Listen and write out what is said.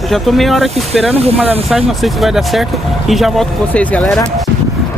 Já tô meia hora aqui esperando, vou mandar mensagem, não sei se vai dar certo. E já volto com vocês, galera.